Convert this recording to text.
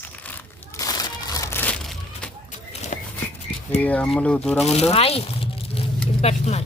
ఈ అమ్మలు దూరం ఉండు. ఇది పట్టుకున్నారు.